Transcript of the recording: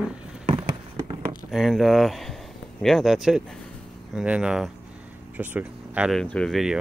And yeah, that's it. And then just to add it into the video.